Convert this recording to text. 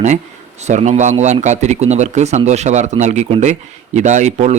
സ്വർണം വാങ്ങുവാൻ കാത്തിരിക്കുന്നവർക്ക് സന്തോഷ വാർത്ത നൽകിക്കൊണ്ട് ഇതാ ഇപ്പോൾ.